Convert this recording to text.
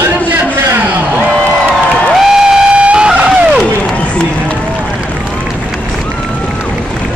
Ground.